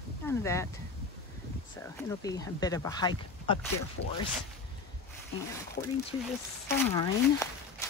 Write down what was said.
None of that. So it'll be a bit of a hike up there for us. And according to this sign,